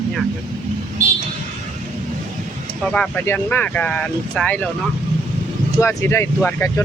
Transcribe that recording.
ยากอยู่ เพราะว่าป้าเดือนมาก็สายแล้วเนาะ ซั่วสิได้ตรวจก็จน